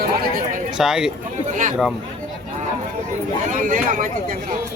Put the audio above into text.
చాగి గ్రామం.